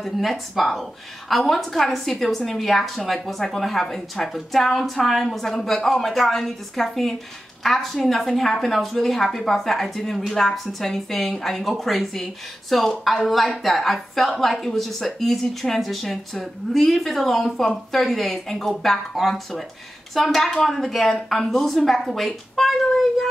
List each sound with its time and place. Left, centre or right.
0.0 s a woman's voice: centre